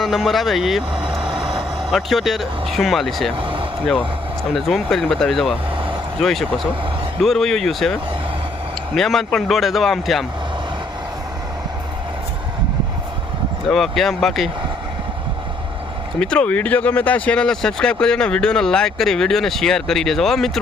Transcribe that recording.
Number આવે એ 7844 છે. જુઓ, તમને ઝૂમ કરીને બતાવી, જવા જોઈ શકો છો. દૂર વયું ગયું છે હવે. મહેમાન પણ દોડે જવા આમથી આમ. જવા કેમ બાકી. તો મિત્રો, વિડીયો ગમે તો આ ચેનલને સબસ્ક્રાઈબ કરી અને વિડીયોને લાઇક કરી, વિડીયોને શેર કરી દેજો હો મિત્રો.